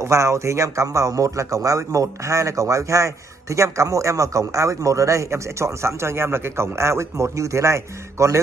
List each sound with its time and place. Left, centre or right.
0.0 s a man's voice: right